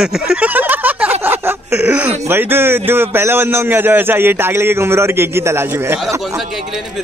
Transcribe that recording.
भाई तू पहला बंदा होगा जो ऐसा ये टैग लेके घूम रहा और केक की तलाश में। कौन सा केक लेने?